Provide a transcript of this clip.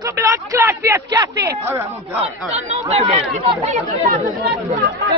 Bloodclaat face, Cassie. All right, monkey, all right, all right.